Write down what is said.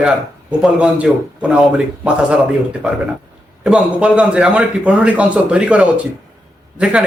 আর গোপালগঞ্জেও কোনো আওয়ামী লীগ মাথাচাড়া দিয়ে উঠতে পারবে না। এবং গোপালগঞ্জে এমন একটি প্রশাসনিক অঞ্চল তৈরি করা উচিত যেখানে।